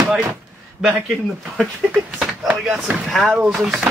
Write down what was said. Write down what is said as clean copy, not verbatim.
Right back in the bucket. Oh, we got some paddles and stuff.